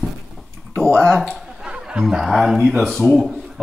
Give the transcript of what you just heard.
Da auch? Nein, nicht so.